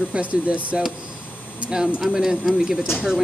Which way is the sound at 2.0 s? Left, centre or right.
Centre.